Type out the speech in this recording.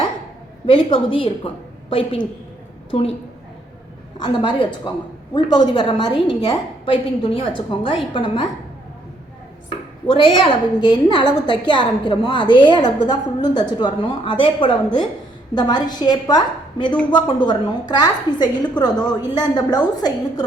வெளிப்பகுதி இருக்கும் பைப்பிங் துணி அந்த மாதிரி வச்சுக்கோங்க. உள்பகுதி வர்ற மாதிரி நீங்கள் பைப்பிங் துணியை வச்சுக்கோங்க. இப்போ நம்ம ஒரே அளவு இங்கே என்ன அளவு தைக்க ஆரம்பிக்கிறோமோ அதே அளவுக்கு தான் ஃபுல்லும் தைச்சிட்டு வரணும். அதே போல் வந்து இந்த மாதிரி ஷேப்பாக மெதுவாக கொண்டு வரணும். கிராஸ் பீஸை இழுக்கிறதோ இல்லை இந்த ப்ளவுஸை இழுக்கிறதோ.